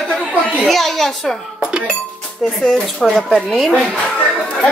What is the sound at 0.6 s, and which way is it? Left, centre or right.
Speech, centre.